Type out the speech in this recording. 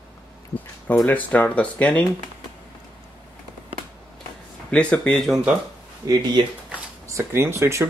Now let's start the scanning. Place a page on the ADF screen. So it should